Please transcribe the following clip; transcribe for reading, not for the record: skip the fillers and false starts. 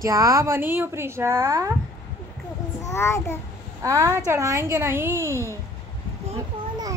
क्या बनी हो प्रीशा? आ चढ़ाएंगे नहीं।